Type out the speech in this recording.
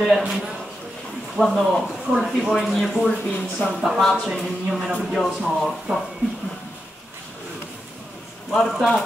Quando coltivo i miei bulbi in santa pace nel mio meraviglioso orto. Guardate.